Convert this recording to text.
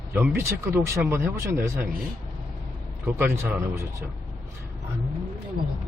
연비 체크도 혹시 한번 해보셨나요, 사장님? 그것까진 잘 안 해보셨죠? 안 해봐갖고.